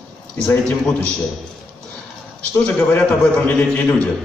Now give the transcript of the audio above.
И за этим будущее. Что же говорят об этом великие люди?